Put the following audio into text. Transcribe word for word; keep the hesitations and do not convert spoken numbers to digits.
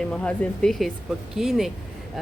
Магазин тихий, спокійний.